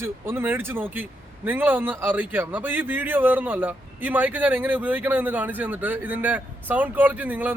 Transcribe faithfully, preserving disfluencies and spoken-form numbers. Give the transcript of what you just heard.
ഒന്ന് മേടിച്ച് നോക്കി നിങ്ങളെ ഒന്ന് അറിയിക്കാം. അപ്പൊ ഈ വീഡിയോ വേറൊന്നുമല്ല, ഈ മൈക്ക് ഞാൻ എങ്ങനെ ഉപയോഗിക്കണം എന്ന് കാണിച്ചു തന്നിട്ട് ഇതിന്റെ സൗണ്ട് ക്വാളിറ്റി നിങ്ങളെ.